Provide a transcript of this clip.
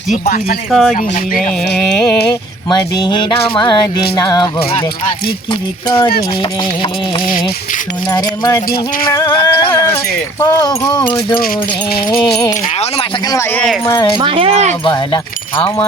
জিকির করি রে, মদিনা মদিনা বলে জিকির করি রে, সোনার মদিনা বহু দূরে, মদিনা বালা আমার।